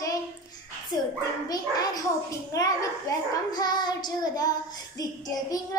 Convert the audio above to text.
So thinking and hoping rabbit welcome her to the little pink.